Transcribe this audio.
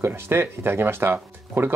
らせていただきました。これから。